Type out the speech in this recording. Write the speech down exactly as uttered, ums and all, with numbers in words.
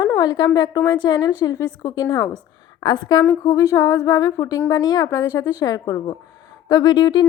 Welcome back to my channel Shilpi's Cooking House. আজকে আমি খুবই সহজভাবে ফুটিং বানিয়ে আপনাদের সাথে শেয়ার করব। তো ভিডিওটি।